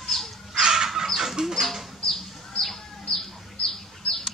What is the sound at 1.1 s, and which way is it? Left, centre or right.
Chicken, centre.